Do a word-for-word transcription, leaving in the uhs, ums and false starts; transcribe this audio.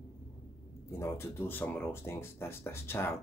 You know, to do some of those things. That's, that's child.